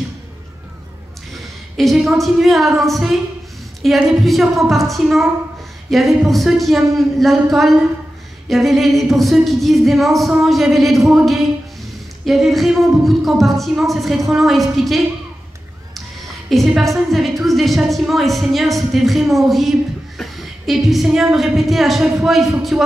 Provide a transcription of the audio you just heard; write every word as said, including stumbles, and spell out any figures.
Et j'ai continué à avancer. Et il y avait plusieurs compartiments. Il y avait pour ceux qui aiment l'alcool, il y avait les, pour ceux qui disent des mensonges, il y avait les drogués. Il y avait vraiment beaucoup de compartiments, ce serait trop long à expliquer. Et ces personnes, ils avaient tous des châtiments, et Seigneur, c'était vraiment horrible. Et puis le Seigneur me répétait à chaque fois, il faut que tu vois.